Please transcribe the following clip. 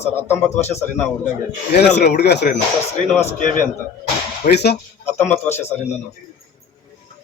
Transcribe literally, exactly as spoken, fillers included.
Sir, ಹತ್ತೊಂಬತ್ತು ವರ್ಷ sir ಇನ್ನ ಹುಡುಗಗೆ. ಏನ್ ಹೆಸರು ಹುಡುಗ ಹೆಸರೇನು? Sir, Srinivas K V ಅಂತ. ವಯಸ್ಸು? ಹತ್ತೊಂಬತ್ತು ವರ್ಷ ಸರ್ ಇನ್ನು.